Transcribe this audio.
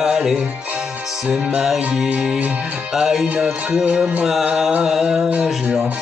Allait se marier à une autre que moi. Je.